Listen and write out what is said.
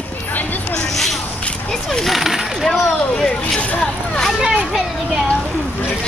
And this one is This one's Whoa. I totally put it to go.